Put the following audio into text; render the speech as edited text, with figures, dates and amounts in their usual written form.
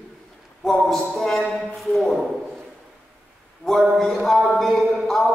what we stand for, what we are made out.